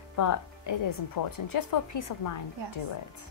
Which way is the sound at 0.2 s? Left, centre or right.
Left.